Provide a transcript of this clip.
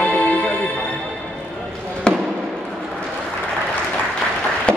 不在立牌。